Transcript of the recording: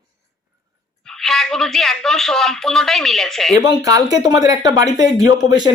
হ্যাঁ গুরুজি, একদম সম্পূর্ণটাই মিলেছে। এবং কালকে তোমাদের একটা বাড়িতে গৃহপ্রবেশের।